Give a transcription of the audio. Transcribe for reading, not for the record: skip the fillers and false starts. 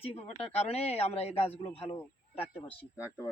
Bleaching পাউডারটার কারণে আমরা এই গাছগুলো ভালো রাখতে পারছি। রাখতে।